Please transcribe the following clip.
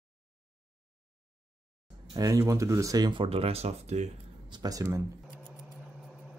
And you want to do the same for the rest of the specimen.